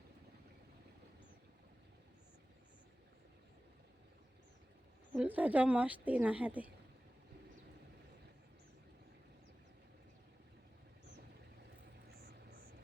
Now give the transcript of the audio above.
ફૂલ તો જો મસ્તી ના હે તે.